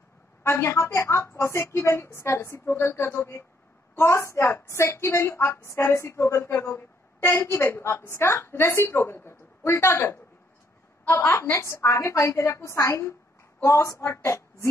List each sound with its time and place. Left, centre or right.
0.4 s a woman's voice: left
11.5 s a woman's voice: left